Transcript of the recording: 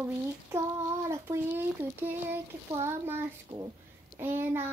We got a free ticket from my school, and I.